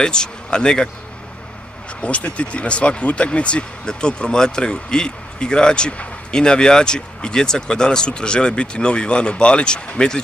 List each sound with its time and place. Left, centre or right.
0.0 s speech: centre
2.0 s speech: left